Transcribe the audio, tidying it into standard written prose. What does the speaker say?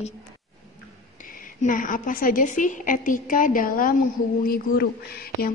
Nah, apa saja sih etika dalam menghubungi guru? Yang